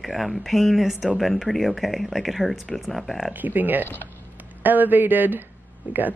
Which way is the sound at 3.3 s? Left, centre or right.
Right.